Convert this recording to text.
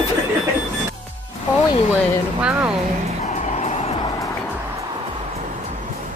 Hollywood, wow.